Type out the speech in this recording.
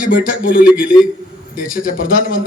बैठक बोलवली गेली. देशाच्या प्रधानमंत्री.